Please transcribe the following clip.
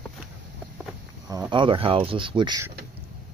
Other houses, which